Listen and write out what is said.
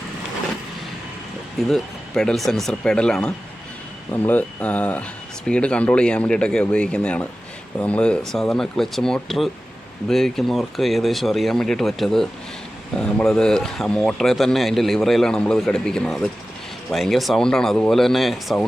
ഇത് pedal sensor പെഡലാണ്. നമ്മൾ speed control ചെയ്യാൻ വേണ്ടിയിട്ടൊക്കെ ഉപയോഗിക്കുന്നതാണ്. അപ്പോൾ നമ്മൾ സാധാരണ ക്ലച്ച് മോട്ടർ ഉപയോഗിക്കുന്നവർക്ക് ഏകദേശം അറിയാൻ വേണ്ടിയിട്ട് പറ്റത്, നമ്മളത് ആ മോട്ടറെ തന്നെ അതിന്റെ ലിവറയിലാണ് നമ്മളത് ഘടിപ്പിക്കുന്നത്. അത് ഭയങ്കര സൗണ്ടാണ്. അതുപോലെ തന്നെ സൗണ്ട്.